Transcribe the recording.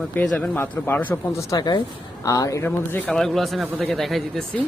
পেয়ে যাবেন মাত্র 1250 টাকায়। আর এটার মধ্যে যে কালারগুলো আছে আমি আপনাদেরকে দেখাই দিতেছি।